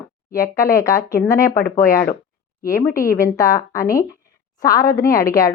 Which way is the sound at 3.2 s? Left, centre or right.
Centre.